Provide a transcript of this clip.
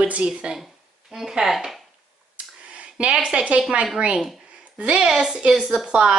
Woodsy thing. Okay. Next, I take my green. This is the